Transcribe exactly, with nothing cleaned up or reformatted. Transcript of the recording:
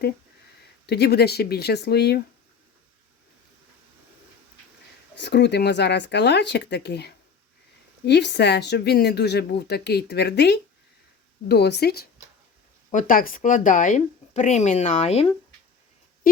Тоді буде ще більше слоїв. Скрутимо зараз калачик такий. І все, щоб він не дуже був такий твердий, досить. Отак складаємо, приминаємо.